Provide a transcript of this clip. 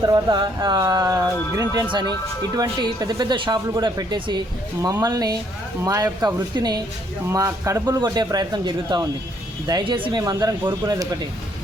తర్వాత green tents అని ఇటువంటి పెద్ద పెద్ద షాపులు కూడా పెట్టేసి మమ్మల్ని, మా యొక్క వృత్తిని మా కడుపులు కొట్టే ప్రయత్నం జరుగుతూ ఉంది. దయచేసి మేమందరం కోరుకునేది ఒకటి.